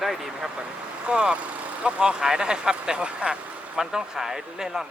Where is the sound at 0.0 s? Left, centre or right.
Centre.